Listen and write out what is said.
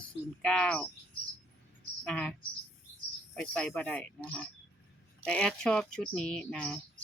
09นะคะ ไปใส่บ่ได้นะคะ แต่แอดชอบชุดนี้นะ